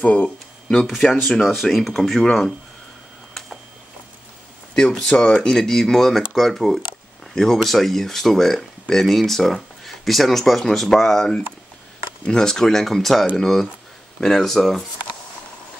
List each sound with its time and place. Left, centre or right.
0.0 s a sound: left
0.7 s speech: centre
4.7 s speech: centre